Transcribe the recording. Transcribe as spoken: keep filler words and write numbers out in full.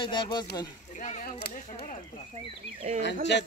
Derbas bin. عن جد.